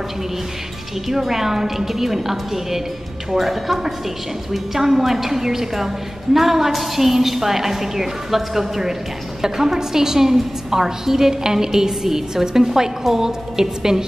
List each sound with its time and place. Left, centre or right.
1.0 s a woman's voice: centre